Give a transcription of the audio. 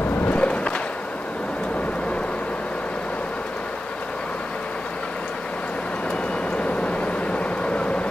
(no speech)